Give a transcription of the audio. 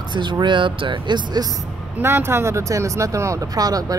is ripped, or it's 9 times out of 10, there's nothing wrong with the product, but